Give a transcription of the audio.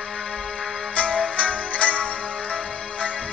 (no speech)